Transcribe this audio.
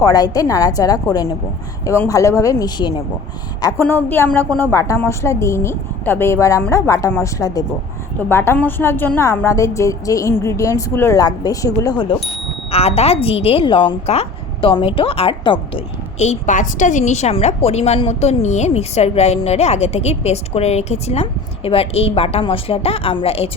কড়াইতে নাড়াচাড়া করে নেব এবং ভালোভাবে মিশিয়ে নেব। এখনও অবধি আমরা কোনো বাটা মশলা দিইনি, তবে এবার আমরা বাটা মশলা দেব। তো বাটা মশলার জন্য আমাদের যে যে ইনগ্রিডিয়েন্টসগুলো লাগবে সেগুলো হলো আদা, জিরে, লঙ্কা, টমেটো আর টক দই। এই পাঁচটা জিনিস আমরা পরিমাণ মতো নিয়ে মিক্সার গ্রাইন্ডারে আগে থেকেই পেস্ট করে রেখেছিলাম। এবার এই বাটা মশলাটা আমরা।